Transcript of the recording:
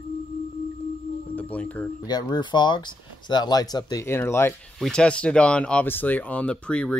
With the blinker. We got rear fogs, so that lights up the inner light. We tested on, obviously, on the pre-rear.